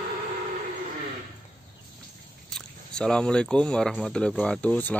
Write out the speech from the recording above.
Assalamualaikum warahmatullahi wabarakatuh.